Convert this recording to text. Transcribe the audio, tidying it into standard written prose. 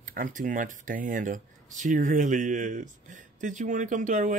I'm too much to handle. She really is. Did you want to come to our wedding?